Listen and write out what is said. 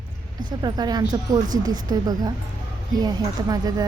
अशा प्रकारे आमचा पोर्च दिसतोय बघा. ही आहे आता माझ्या.